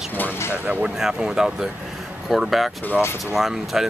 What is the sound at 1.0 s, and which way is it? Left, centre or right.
Speech, centre.